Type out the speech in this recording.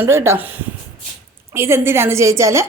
കേട്ടോ. ഇതെന്തിനാന്ന് ചോദിച്ചാൽ.